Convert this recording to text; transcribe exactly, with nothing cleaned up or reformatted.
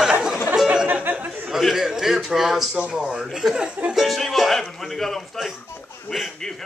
He tries so hard. You see what happened when they got on stage? We didn't give him.